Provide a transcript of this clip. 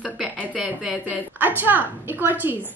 Sir पे ऐसे ऐसे ऐसे ऐसे। अच्छा एक और चीज।